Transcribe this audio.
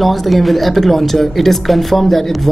Launch the game with Epic Launcher, it is confirmed that it